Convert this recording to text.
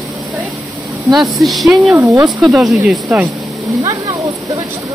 Насыщение воска даже есть, Тань. Не надо на воск, давай четвертый.